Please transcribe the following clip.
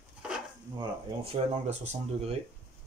Voilà, et on fait un angle à 60 degrés.